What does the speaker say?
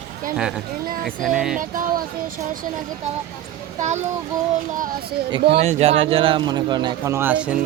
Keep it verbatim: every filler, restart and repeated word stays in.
হ্যাঁ, এখানে ম্যাকাও আছে, সরসেন আছে, কালো গোলা আছে। এখানে যারা যারা মনে করেন এখনো আসেন।